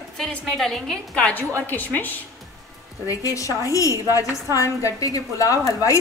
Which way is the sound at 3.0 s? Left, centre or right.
Left.